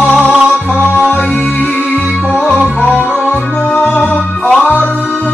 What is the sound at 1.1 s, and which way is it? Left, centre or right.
Music, left.